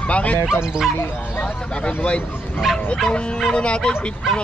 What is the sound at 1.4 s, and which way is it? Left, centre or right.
Speech, left.